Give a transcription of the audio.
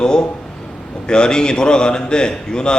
베어링이 돌아가는데 윤활.